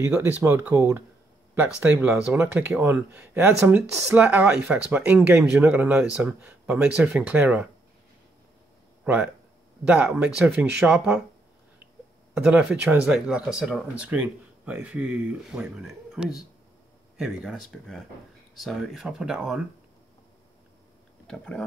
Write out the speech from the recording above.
You got this mode called Black Stabilizer. When I click it on, it adds some slight artifacts, but in games you're not going to notice them, but it makes everything clearer. Right, that makes everything sharper. I don't know if it translates, like I said, on screen, but if you wait a minute, here we go, that's a bit better. So if I put that on, did I put it on?